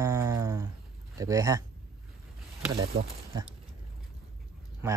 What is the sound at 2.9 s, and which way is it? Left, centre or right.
Speech, right.